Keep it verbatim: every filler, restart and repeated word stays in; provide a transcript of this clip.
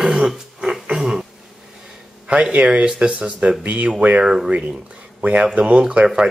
Hi Aries, this is the Beware reading. We have the Moon clarified.